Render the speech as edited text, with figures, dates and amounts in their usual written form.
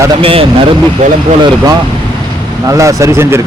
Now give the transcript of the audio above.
இடமே நிரம்பி குளம் போல் இருக்கும். நல்லா சரி செஞ்சுருக்கு.